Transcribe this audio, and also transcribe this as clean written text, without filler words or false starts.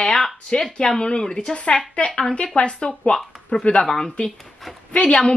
Cerchiamo il numero 17, anche questo qua, proprio davanti. Vediamo un